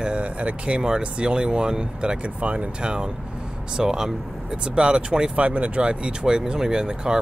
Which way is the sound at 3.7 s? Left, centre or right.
Centre.